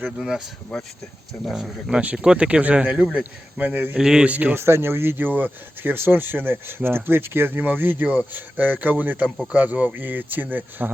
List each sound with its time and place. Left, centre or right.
0.2 s speech: centre
0.7 s speech: centre
1.9 s speech: right
3.9 s speech: centre
4.3 s speech: right
4.5 s speech: right